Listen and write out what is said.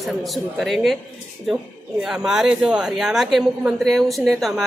शुरू करेंगे। जो हमारे जो हरियाणा के मुख्यमंत्री हैं उसने तो हमारे।